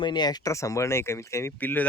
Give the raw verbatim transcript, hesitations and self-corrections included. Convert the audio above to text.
महिने एक्स्ट्रा सांभाळणं आहे कमीत कमी पिल्लं.